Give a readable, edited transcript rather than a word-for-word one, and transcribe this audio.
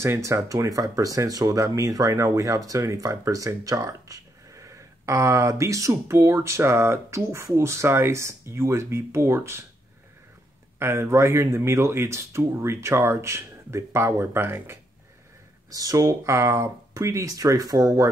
At 25%, so that means right now we have 75% charge. This supports two full-size USB ports, and right here in the middle it's to recharge the power bank. So pretty straightforward.